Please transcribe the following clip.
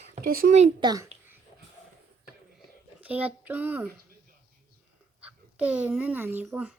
저기 숨어있다. 제가 좀 확대는 아니고.